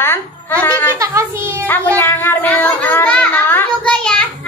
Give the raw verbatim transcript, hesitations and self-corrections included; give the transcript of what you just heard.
Nanti kita kasih. Aku punya Harmino. Aku juga, aku juga ya.